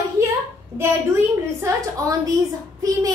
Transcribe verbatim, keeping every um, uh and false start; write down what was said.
Here they are doing research on these female.